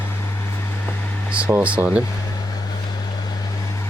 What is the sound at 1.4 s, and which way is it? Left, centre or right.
Speech, right.